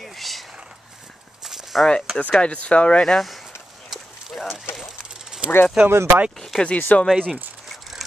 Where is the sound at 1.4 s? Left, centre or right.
Centre.